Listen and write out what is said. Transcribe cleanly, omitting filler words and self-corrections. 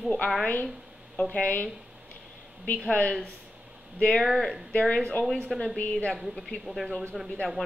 Eye, okay? Because there is always going to be that group of people. There's always going to be that one.